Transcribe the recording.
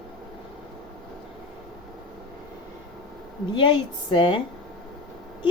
В яйце.